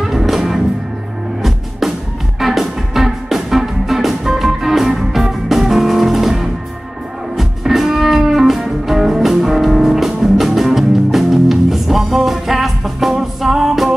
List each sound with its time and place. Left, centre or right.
0.0 s music: centre
2.4 s music: centre